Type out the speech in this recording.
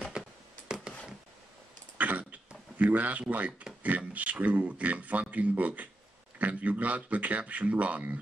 Cut. You ass wipe in screw in fucking book. And you got the caption wrong.